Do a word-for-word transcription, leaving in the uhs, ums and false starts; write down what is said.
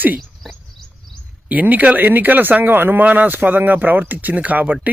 ఎన్నికల ఎన్నికల సంఘం అనుమానాస్పదంగా ప్రవర్తించింది కాబట్టి.